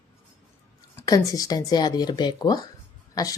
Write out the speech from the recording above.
Consistency ಅದು ಇರಬೇಕು. ಅಷ್ಟು.